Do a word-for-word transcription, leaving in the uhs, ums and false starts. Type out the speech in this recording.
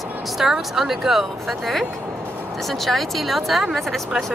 Starbucks on the go. Vet leuk. Het is een chai tea latte met een espresso.